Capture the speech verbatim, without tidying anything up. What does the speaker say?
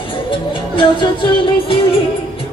留着最美笑意。